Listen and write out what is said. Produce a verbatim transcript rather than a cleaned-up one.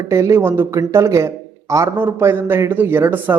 ಮಾರುಕಟ್ಟೆಯಲ್ಲಿ ಒಂದು ಕ್ವಿಂಟಲ್ಗೆ ಆರುನೂರು ರೂಪಾಯಿದಿಂದ ಹಿಡಿದು ಎರಡು ಸಾವಿರ.